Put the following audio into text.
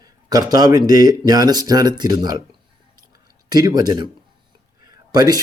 കർത്താവിന്റെ ജ്ഞാനസ്നാന തിരുനാൾ. തിരുവചനം.